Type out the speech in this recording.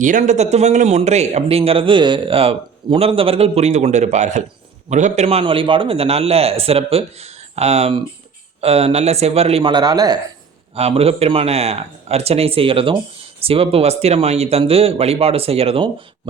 இரண்டு தத்துவங்களும் ஒன்றே அப்படிங்கிறது உணர்ந்தவர்கள் புரிந்து கொண்டிருப்பார்கள். முருகப்பெருமான் வழிபாடும் இந்த நல்ல சிறப்பு. நல்ல செவ்வரளி மலரால் முருகப்பெருமானை அர்ச்சனை செய்கிறதும், சிவப்பு வஸ்திரம் வாங்கி தந்து வழிபாடு செய்கிறதும்.